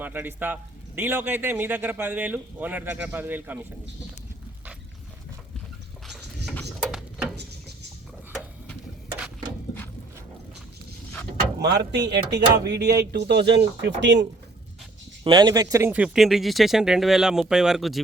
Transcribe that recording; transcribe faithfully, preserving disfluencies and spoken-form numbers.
మాట్లాడిస్తా. డీలోకి అయితే మీ దగ్గర పదివేలు, ఓనర్ దగ్గర పదివేలు కమిషన్ తీసుకుంటా. Maruti Ertiga V D I, two thousand fifteen manufacturing, fifteen registration, రెండు వేల ముప్పై వరకు.